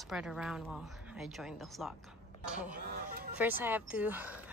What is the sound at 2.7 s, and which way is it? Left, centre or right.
Music, right.